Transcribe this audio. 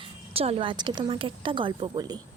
চলো আজকে তোমাকে একটা গল্প বলি।